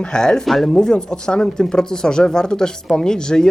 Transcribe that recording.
Health, ale mówiąc o samym tym procesorze, warto też wspomnieć, że